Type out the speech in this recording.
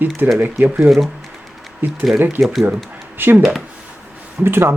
İttirerek yapıyorum. İttirerek yapıyorum. Şimdi bütün